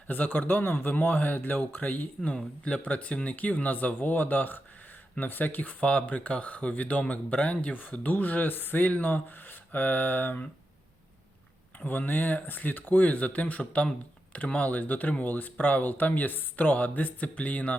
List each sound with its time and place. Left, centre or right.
0.1 s speech: left
11.9 s speech: left